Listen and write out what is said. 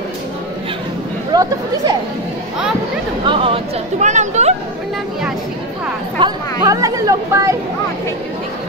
ৰথটো ফুটিছে? অঁ, ফুটেতো। অঁ, আচ্ছা। তোমাৰ নামটো? মোৰ নাম ইয়াশিখা। ভাল লাগিল লগ পাই। অঁ, thank you, thank you.